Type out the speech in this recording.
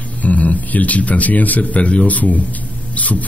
Y el chilpancinguense perdió su